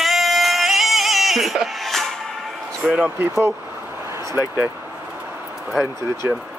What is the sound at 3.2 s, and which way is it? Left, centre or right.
Speech, right.